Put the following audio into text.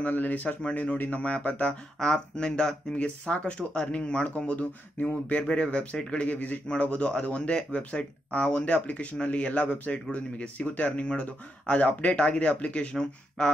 ನಲ್ಲಿ ಸರ್ಚ್ ಮಾಡಿ ನೋಡಿ ನಮ್ಮ ಆ್ಯಪ್ ಅಂತ. ಆ ಆ್ಯಪ್ನಿಂದ ನಿಮಗೆ ಸಾಕಷ್ಟು ಅರ್ನಿಂಗ್ ಮಾಡ್ಕೊಬೋದು. ನೀವು ಬೇರೆ ಬೇರೆ ವೆಬ್ಸೈಟ್ಗಳಿಗೆ ವಿಸಿಟ್ ಮಾಡಬಹುದು. ಅದು ಒಂದೇ ವೆಬ್ಸೈಟ್, ಆ ಒಂದೇ ಅಪ್ಲಿಕೇಶನಲ್ಲಿ ಎಲ್ಲ ವೆಬ್ಸೈಟ್ಗಳು ನಿಮಗೆ ಸಿಗುತ್ತೆ ಅರ್ನಿಂಗ್ ಮಾಡೋದು. ಅದು ಅಪ್ಡೇಟ್ ಆಗಿದೆ ಅಪ್ಲಿಕೇಶನು.